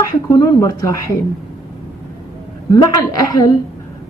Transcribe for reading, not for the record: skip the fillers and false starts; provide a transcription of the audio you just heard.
راح يكونون مرتاحين مع الأهل.